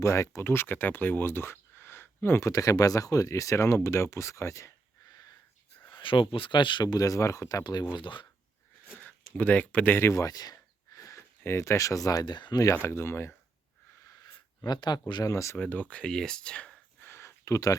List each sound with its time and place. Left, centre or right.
0.0 s speech: left
2.4 s speech: left
5.0 s wheeze: left
6.7 s speech: left
9.0 s speech: left
10.2 s a sound: left
12.7 s speech: left
14.7 s speech: left
15.2 s speech: left
15.5 s speech: left
17.0 s a sound: left